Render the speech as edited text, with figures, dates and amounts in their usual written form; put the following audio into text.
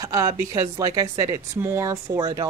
because like I said, it's more for adults.